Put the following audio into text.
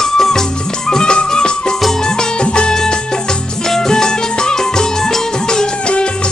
(no speech)